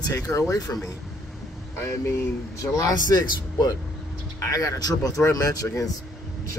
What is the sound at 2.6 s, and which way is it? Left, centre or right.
Speech, left.